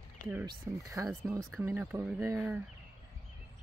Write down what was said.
There's some cosmos coming up over there.